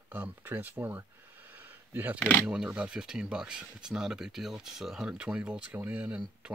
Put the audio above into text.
transformer. You have to get a new one. They're about 15 bucks. It's not a big deal. It's 120 volts going in and